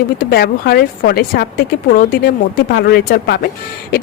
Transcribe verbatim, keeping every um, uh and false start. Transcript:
নিয়মিত ব্যবহারের ফলে সাত থেকে পনেরো দিনের মধ্যে ভালো রেজাল্ট পাবেন। এটি।